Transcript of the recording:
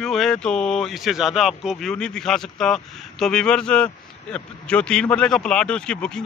View है, तो इससे ज़्यादा आपको व्यू नहीं दिखा सकता। तो व्यूअर्स, जो 3 मरले का प्लाट है उसकी बुकिंग।